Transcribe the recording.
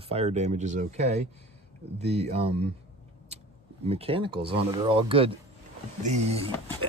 Fire damage is okay. The mechanicals on it are all good. The